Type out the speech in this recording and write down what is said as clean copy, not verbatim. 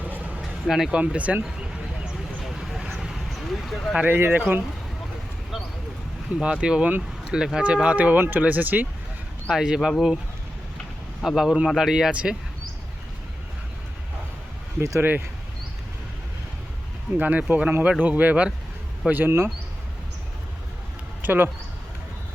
গানের কম্পিটিশান। আর এই যে দেখুন ভারতী ভবন লেখা আছে, ভারতী ভবন চলে এসেছি। আর এই যে বাবু আর বাবুর মা দাঁড়িয়ে আছে। ভিতরে গানের প্রোগ্রাম হবে, ঢুকবে এবার, ওই জন্য। চলো।